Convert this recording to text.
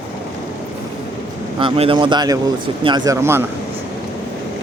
А ми йдемо далі вулицю князя Романа.